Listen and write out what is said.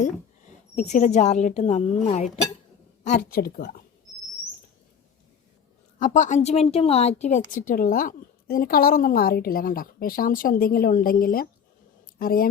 മിക്സിയുടെ ജാറിലിട്ട് നന്നായിട്ട് അരച്ചെടുക്കുക. അപ്പോൾ 5 മിനിറ്റ് മാറ്റി വെച്ചിട്ടുള്ള ഇതിന് കളറൊന്നും മാറിയിട്ടില്ല കണ്ടോ. വിഷാംശം എന്തെങ്കിലും ഉണ്ടെങ്കിൽ അറിയാൻ.